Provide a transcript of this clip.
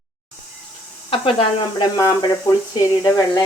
അപ്പോൾ ഇതാ നമ്മുടെ മാമ്പഴ പുളിശ്ശേരിയുടെ വെള്ളം.